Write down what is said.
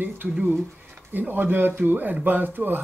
Need to do in order to advance to a